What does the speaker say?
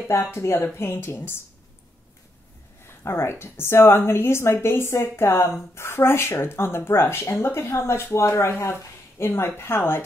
Back to the other paintings. All right, so I'm going to use my basic pressure on the brush, and look at how much water I have in my palette.